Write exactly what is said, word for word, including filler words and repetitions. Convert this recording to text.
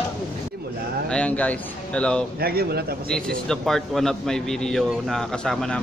Ayan guys, hello. Lagi mo lang tapos. This is the part one of my video na kasama namin.